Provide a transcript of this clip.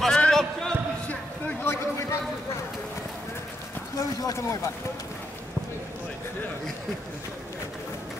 Slow as you like on the way back. Slow as you like on the way back.